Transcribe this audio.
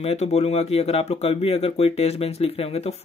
मैं तो बोलूँगा कि अगर आप लोग कभी भी अगर कोई टेस्ट बेंच लिख रहे होंगे तो।